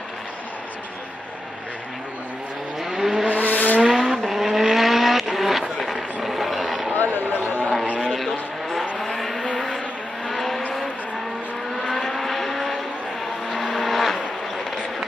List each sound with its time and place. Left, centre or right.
2.8 s vehicle: centre
3.3 s vehicle: left
3.9 s vehicle: centre
6.9 s a sound: left
8.2 s vehicle: centre
12.1 s vehicle: centre